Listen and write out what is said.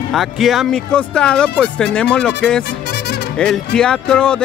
Aquí a mi costado pues tenemos lo que es el Teatro.